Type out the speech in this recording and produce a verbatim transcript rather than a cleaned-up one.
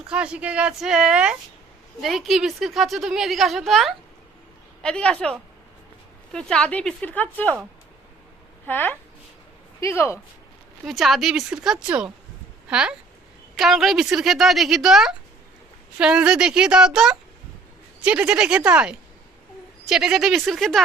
খাওয়া শিখে গেছে। দেখি কি বিস্কিট খাচ্ছ তুমি, এদিকে আসো তো, এদিকে আসো। তুমি চা দিয়ে বিস্কিট খাচ্ছ? হ্যাঁ, কি গো, তুমি চা দিয়ে বিস্কিট খাচ্ছ? হ্যাঁ, কেমন করে বিস্কিট খেতে হয় দেখি তো, ফ্রেন্ডসদের দেখিয়ে দাও তো। চেটে চেটে খেতে হয়, চেটে চেটে বিস্কিট খেতে হয়।